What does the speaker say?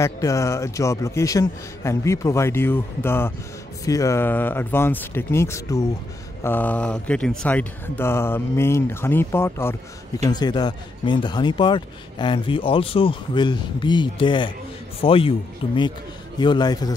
Job location, and we provide you the advanced techniques to get inside the main honeypot, or you can say the honey part, and we also will be there for you to make your life as a